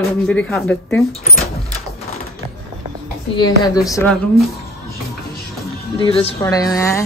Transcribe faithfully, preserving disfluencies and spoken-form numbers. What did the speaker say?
Room भी दिखा देती हूँ। ये है दूसरा रूम, धीरज पड़े हुए हैं।